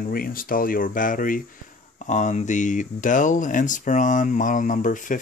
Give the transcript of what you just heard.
Reinstall your battery on the Dell Inspiron model number